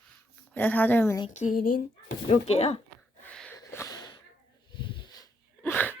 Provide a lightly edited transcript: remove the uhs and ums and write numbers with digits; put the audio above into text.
그래서 사절문의 기린 몇 개야?